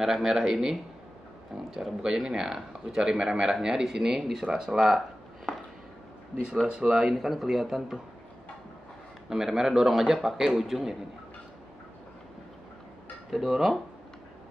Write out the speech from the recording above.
Merah-merah ini, yang cara bukanya ini, nah, aku cari merah-merahnya di sini, di sela-sela. Di sela-sela ini kan kelihatan tuh. Nah, merah-merah dorong aja pakai ujung ini nih. Kita dorong.